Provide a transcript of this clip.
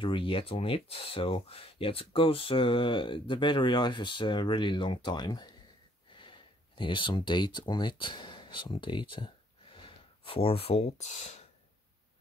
Yet on it, so yeah, it goes, the battery life is a really long time. Here's some date on it, some data, 4 volts.